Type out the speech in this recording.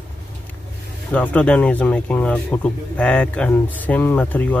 So after then is making a go to back, and same method you